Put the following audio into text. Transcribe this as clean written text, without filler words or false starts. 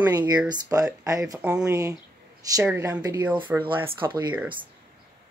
Many years, but I've only shared it on video for the last couple years.